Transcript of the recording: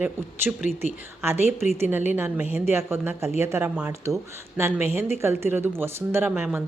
ಹುಚ್ಚು ಪ್ರೀತಿ. ಅದೇ ಪ್ರೀತಿನಲ್ಲಿ ನಾನು ಮೆಹಂದಿ ಹಾಕೋದನ್ನ ಕಲಿಯೋ ಥರ ಮಾಡ್ತು. ನಾನು ಮೆಹಂದಿ ಕಲ್ತಿರೋದು ವಸುಂಧರಾ ಮ್ಯಾಮ್ ಅಂತ.